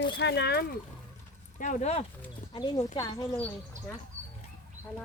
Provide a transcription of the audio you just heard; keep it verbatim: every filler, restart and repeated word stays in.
ค่าน้ำ เจ้าเด้อ อันนี้หนูจ่ายให้เลยนะ